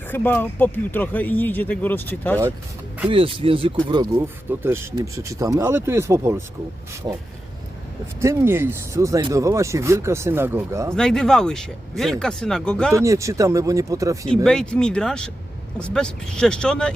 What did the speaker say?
Chyba popił trochę i nie idzie tego rozczytać. Tak. Tu jest w języku wrogów, to też nie przeczytamy, ale tu jest po polsku. O. W tym miejscu znajdowała się wielka synagoga. Znajdywały się wielka synagoga To nie czytamy, bo nie potrafimy. I Beit Midrasz zbezczeszczone.